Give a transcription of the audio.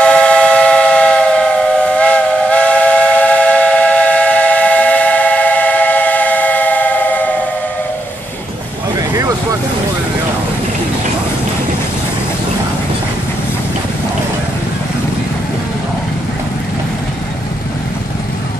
Okay, he was much cooler than the other one.